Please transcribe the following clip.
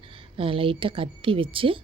லைட்டாக கத்தி வச்சு.